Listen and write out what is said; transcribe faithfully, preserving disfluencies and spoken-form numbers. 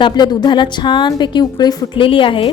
आपल्या दुधाला छानपैकी उकळी फुटलेली आहे.